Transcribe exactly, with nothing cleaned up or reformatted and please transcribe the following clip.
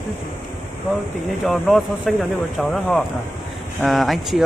Có tỷ cho nó số sinh cho nên của cháu nó họ. À, anh chị.